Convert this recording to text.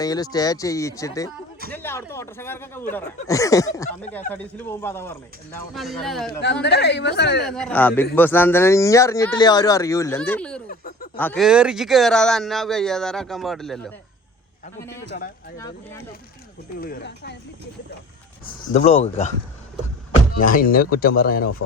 Stay ചെയ്യിച്ചിട്ട്. അവിടുത്തെ ഓട്ടോറിക്ഷക്കാർക്കൊക്കെ വീടറ. അന്ന് KSRTCയിൽ പോകുമ്പോ അതാ പറഞ്ഞേ, എല്ലാ ഓട്ടോറിക്ഷക്കാരും. ആ ബിഗ് ബോസ് നന്ദനൻ ഇനി അറിഞ്ഞിട്ടില്ലേ ആരും അറിയൂല. എന്ത് ആ കേറിച്ച് കേറാതെ അന്ന വയ്യാതാരാക്കാൻ പാടില്ലല്ലോ. കുട്ടികൾ കയറാം. ഇത് ബ്ലോഗാ. ഞാൻ ഇന്നെ കുറ്റം പറഞ്ഞ ഞാൻ ഓഫ്.